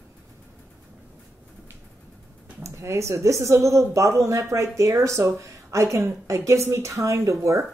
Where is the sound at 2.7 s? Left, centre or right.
Right.